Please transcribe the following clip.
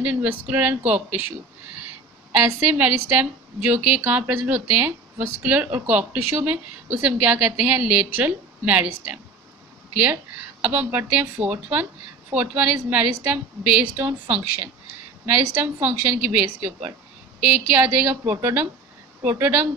In vascular and cork tissue. ऐसे meristem जो कि कहाँ प्रेजेंट होते हैं? वस्कुलर और कॉर्क टिश्यू में, उसे हम क्या कहते हैं? Lateral meristem. Clear? अब हम पढ़ते हैं fourth one. Fourth one is meristem based on function. Meristem function की बेस के ऊपर एक क्या आ जाएगा? प्रोटोडर्म। प्रोटोडर्म।